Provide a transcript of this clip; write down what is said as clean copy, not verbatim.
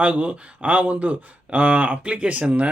ಹಾಗೂ ಆ ಒಂದು ಅಪ್ಲಿಕೇಶನ್ನ.